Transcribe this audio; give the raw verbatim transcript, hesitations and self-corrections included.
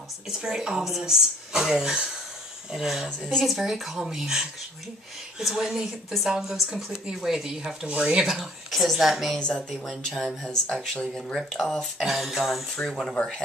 It's very ominous. It is. It is. I think it's very calming, actually. It's when they, the sound goes completely away that you have to worry about it. Because that means that the wind chime has actually been ripped off and gone through one of our heads.